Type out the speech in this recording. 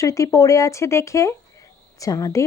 স্মৃতি পড়ে আছে দেখে চাঁদে।